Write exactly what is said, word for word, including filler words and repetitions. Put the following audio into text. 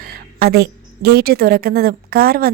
അതെ, gate തുറക്കുന്നതും car വന്ന്.